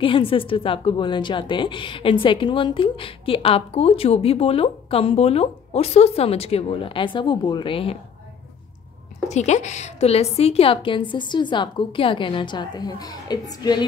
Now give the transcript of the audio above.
Ancestors आपको बोलना चाहते हैं। And second one thing कि आपको जो भी बोलो कम बोलो और सोच समझ के बोलो, ऐसा वो बोल रहे हैं, ठीक है। तो let's see कि आपके एंसेस्टर्स आपको क्या कहना चाहते हैं। It's really